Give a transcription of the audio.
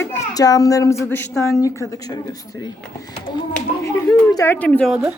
Camlarımızı dıştan yıkadık. Şöyle göstereyim. Tertemiz oldu.